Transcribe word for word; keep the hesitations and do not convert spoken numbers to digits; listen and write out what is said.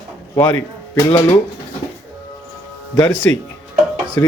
వారి పిల్లలు, దర్శి శ్రీ.